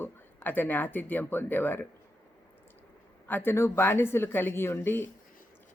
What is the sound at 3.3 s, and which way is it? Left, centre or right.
Speech, left.